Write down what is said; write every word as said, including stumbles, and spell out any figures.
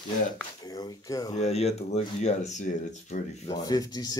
Yeah. Here we go. Yeah, you have to look. You got to see it. It's pretty funny. The fifty-six.